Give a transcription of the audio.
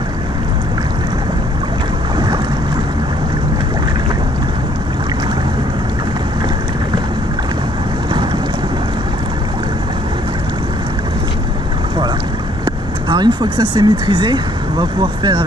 Voilà. Alors une fois que ça c'est maîtrisé, on va pouvoir faire